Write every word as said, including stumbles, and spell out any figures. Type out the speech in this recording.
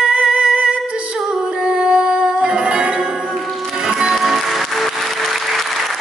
Te jura.